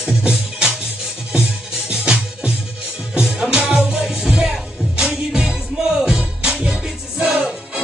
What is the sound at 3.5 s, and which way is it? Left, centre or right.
Music, right.